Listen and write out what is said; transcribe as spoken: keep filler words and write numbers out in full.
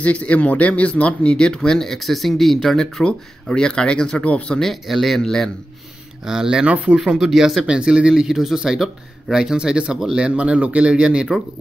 Six a modem is not needed when accessing the internet through আৰু ইয়াৰ correct এনচাৰটো option A L A N LAN লেনৰ ফুল ফৰ্মটো দিয়া আছে পেঞ্চিলেদি লিখি থৈছোঁ ছাইডত ৰাইট হেণ্ড ছাইডে চাব লেন মানে local area network.